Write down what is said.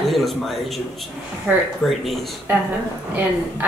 Leila's my age, and her great niece. Uh-huh. And